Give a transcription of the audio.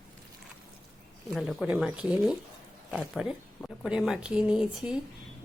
ভালো করে মাখিয়ে নিই, তারপরে ভালো করে মাখিয়ে নিয়েছি।